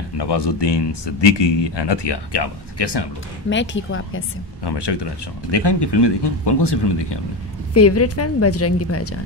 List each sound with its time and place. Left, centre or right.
0.2 s speech: left
3.4 s speech: left
4.6 s speech: left
7.7 s a woman's voice: left